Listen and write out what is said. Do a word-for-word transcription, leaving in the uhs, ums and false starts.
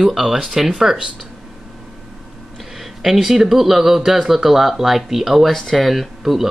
O S ten first. And you see the boot logo does look a lot like the O S ten boot logo.